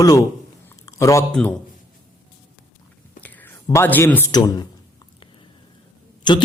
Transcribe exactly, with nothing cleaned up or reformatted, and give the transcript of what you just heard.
হল রত্ন বা জেমস্টোন।